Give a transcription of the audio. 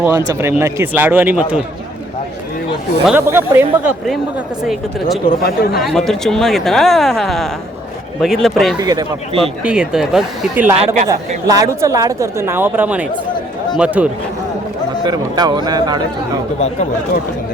भावांचं प्रेम नक्कीच. लाडू आणि मथुर बघा बघा, प्रेम बघा, प्रेम बघा कसं एकत्र. मथुर चुम्मा घेता ना, बघितलं प्रेम, पप्पी घेतोय बघ किती लाड बघा, लाडूचा लाड करतोय नावाप्रमाणेच मथुर. मथुर मोठा होणार, लाडू छोटा. तो बाका भरतो वाटतं.